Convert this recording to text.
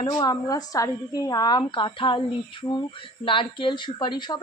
আম গাছ, চারিদিকে আম, কাঁঠাল, লিচু, নারকেল, সুপারি সব।